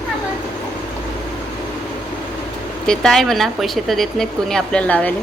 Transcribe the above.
ते तर आहे म्हणा, पैसे तर देत नाहीत कोणी आपल्याला लावायला.